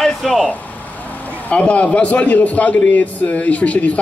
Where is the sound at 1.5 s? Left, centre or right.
Left.